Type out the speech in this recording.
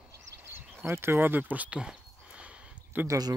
А этой вадой просто тут даже.